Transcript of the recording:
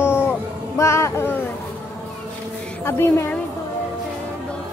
अभी मैं भी।